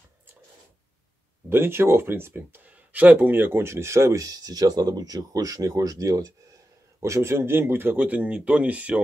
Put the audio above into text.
Да ничего, в принципе. Шайбы у меня кончились. Шайбы сейчас надо будет, что хочешь, не хочешь делать. В общем, сегодня день будет какой-то не то, не сё.